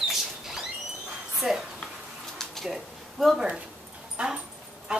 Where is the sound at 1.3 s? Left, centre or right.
Centre.